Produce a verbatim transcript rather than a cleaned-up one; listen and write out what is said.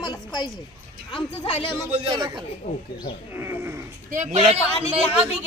आम्हालाच पाहिजे. आमचं झालं मग त्या लोकांना. ओके, हां. ते पाणी आम्ही.